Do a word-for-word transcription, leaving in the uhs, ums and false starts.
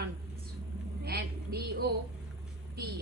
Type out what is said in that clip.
N D O T.